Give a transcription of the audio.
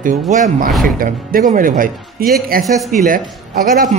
हो, वो है मार्शल टर्न। देखो मेरे भाई, ये एक ऐसा स्किल है, अगर आप